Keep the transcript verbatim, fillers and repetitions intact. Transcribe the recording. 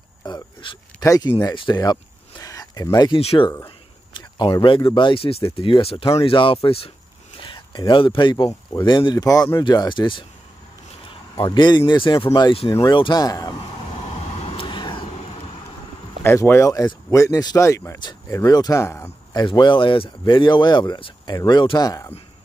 Uh, taking that step and making sure on a regular basis that the U S Attorney's Office and other people within the Department of Justice are getting this information in real time, as well as witness statements in real time, as well as video evidence in real time.